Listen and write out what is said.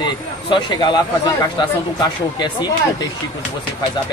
Só chegar lá, fazer uma castração de um cachorro que é simples, com testículos você faz a